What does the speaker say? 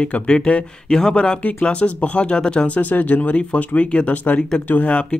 एक अपडेट है। यहाँ पर आपकी क्लासेस बहुत ज़्यादा चांसेस है जनवरी फर्स्ट वीक या 10 तारीख तक जो है आपकी।